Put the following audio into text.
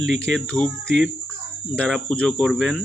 লিখে ধূপ দ্বীপ দ্বারা পুজো করবেন।